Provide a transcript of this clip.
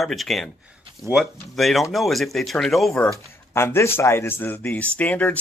Garbage can. What they don't know is if they turn it over, on this side is the standard